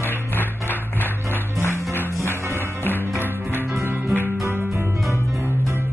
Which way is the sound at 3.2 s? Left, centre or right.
Right.